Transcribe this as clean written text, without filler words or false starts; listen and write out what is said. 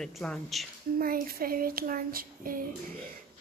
Lunch. My favorite lunch is.